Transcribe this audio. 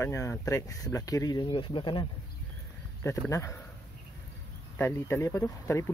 Banyak trek sebelah kiri dan juga sebelah kanan. Dah terbenam. Tali-tali apa tu? Tali.